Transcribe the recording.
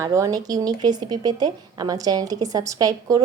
আরও অনেক unique recipe পেতে আমার চ্যানেলটিকে সাবস্ক্রাইব করুন।